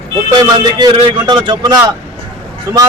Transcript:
30 మందికి 20 గుంటల చొప్పున సుమారు.